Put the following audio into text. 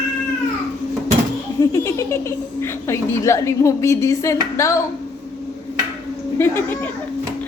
Ay, dila ni mo be decent daw.